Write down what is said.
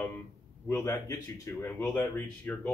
will that get you to, and will that reach your goal?